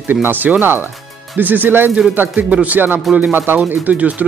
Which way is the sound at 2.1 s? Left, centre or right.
Right.